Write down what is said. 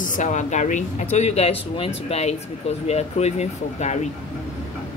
This is our gari. I told you guys we went to buy it because we are craving for gari.